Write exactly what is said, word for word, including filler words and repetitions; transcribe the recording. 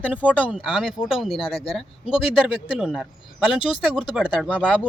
అతని ఫోటో ఉంది, ఆమె ఫోటో ఉంది నా దగ్గర. ఇంకొక ఇద్దరు వ్యక్తులు ఉన్నారు, వాళ్ళని చూస్తే గుర్తుపడతాడు మా బాబు.